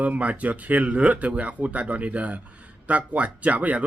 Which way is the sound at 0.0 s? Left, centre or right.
Right.